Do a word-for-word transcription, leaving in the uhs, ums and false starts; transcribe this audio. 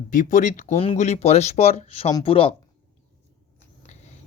বিপরীত কোণগুলি পরস্পর সম্পূরক।